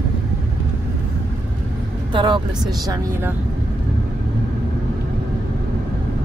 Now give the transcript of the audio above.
طرابلس الجميلة.